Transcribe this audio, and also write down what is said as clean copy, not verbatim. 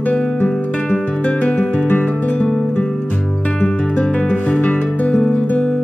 (no speech)